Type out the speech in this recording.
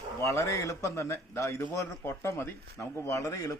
വളരെ എളുപ്പം തന്നെ. ഇതുപോലൊരു കൊട്ട മതി നമുക്ക് വളരെ എളുപ്പം.